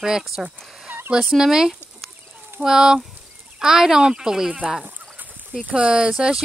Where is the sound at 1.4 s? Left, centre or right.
Centre.